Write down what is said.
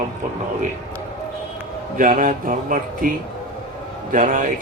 সম্পন্ন হবে। যারা ধর্মার্থী, যারা।